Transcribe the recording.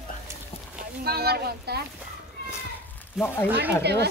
No, ahí al revés.